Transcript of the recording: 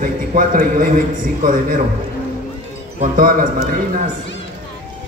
24 y hoy 25 de enero, con todas las madrinas.